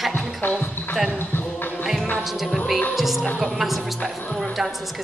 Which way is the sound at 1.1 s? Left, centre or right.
Left.